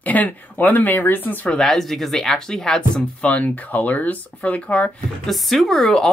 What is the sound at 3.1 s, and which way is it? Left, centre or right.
Speech, left.